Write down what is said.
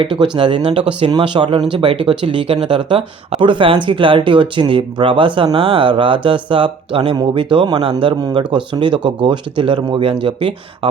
బయటకు వచ్చింది. అది ఏంటంటే ఒక సినిమా షార్ట్లో నుంచి బయటకు వచ్చి లీక్ అయిన తర్వాత అప్పుడు ఫ్యాన్స్కి క్లారిటీ వచ్చింది, ప్రభాస్ అన్న రాజాసాబ్ అనే మూవీతో మన అందరు ముంగటికి వస్తుండే, ఇది ఒక ghost thriller movie అని చెప్పి.